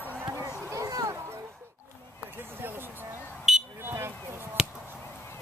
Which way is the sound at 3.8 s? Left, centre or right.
Right.